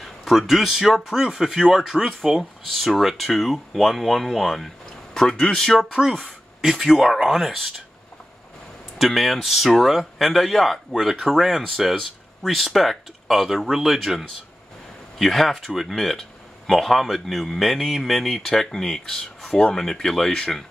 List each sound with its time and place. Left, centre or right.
0.0 s speech: centre
5.8 s speech: centre
8.9 s speech: centre